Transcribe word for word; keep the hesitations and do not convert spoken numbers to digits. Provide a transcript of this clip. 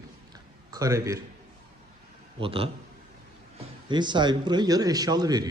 Kare bir oda. Ev sahibi burayı yarı eşyalı veriyor.